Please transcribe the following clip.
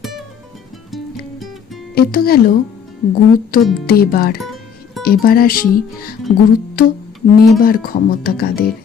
এ তো গেল গুরুত্ব দেবার। এবার আসি গুরুত্ব নেবার ক্ষমতা কাদের।